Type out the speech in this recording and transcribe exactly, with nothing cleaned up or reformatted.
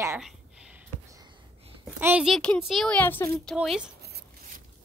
There. As you can see, we have some toys.